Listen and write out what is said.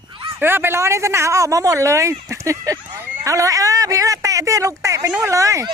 เออไปรอในสนามออกมาหมดเลย เอาเลยเออพี่เอื้อเตะที่ลูกเตะไปนู่นเลย